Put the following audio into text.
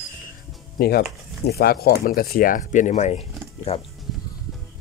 นี่ครับ นี่ฝาครอบมันก็เสีย เปลี่ยนให้ใหม่นะครับ